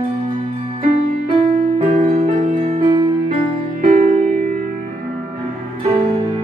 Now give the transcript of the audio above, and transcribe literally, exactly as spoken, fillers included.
(no speech)